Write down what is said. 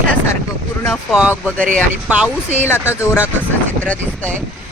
सारखं पूर्ण फॉग वगैरे आणि पाऊस येईल आता जोरात असं चित्र दिसतंय.